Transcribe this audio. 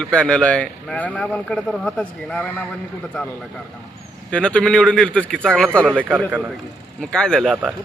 Panel आहे. नारायण आबांकडे तर होताच की, नारायण आबांनी कुठं चालवला कारखाना? त्यांना तुम्ही निवडून दिलतच की, चांगला चालवलाय कारखाना. मग काय झालं आता?